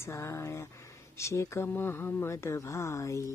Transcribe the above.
साळ्या शेख महमद भाई.